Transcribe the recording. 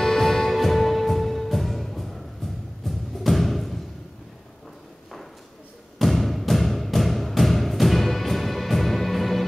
(no speech)